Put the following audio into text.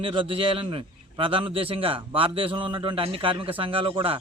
రద్దు చేయాలని ప్రధాన ఉద్దేశంగా భారతదేశంలో ఉన్నటువంటి అన్ని కార్మిక సంఘాలు కూడా.